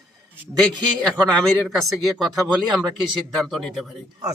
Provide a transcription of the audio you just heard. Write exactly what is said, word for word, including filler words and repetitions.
দেখি এখন আমিরের কাছে গিয়ে কথা বলি, আমরা কি সিদ্ধান্ত নিতে পারি।